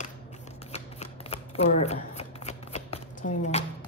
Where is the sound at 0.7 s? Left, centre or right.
Left.